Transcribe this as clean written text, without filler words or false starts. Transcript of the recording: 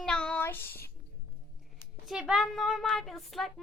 Minnoş. Ben normal bir ıslak.